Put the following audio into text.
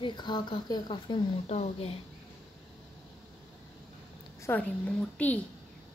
भी खा खा के काफ़ी मोटा हो गया है, सॉरी मोटी।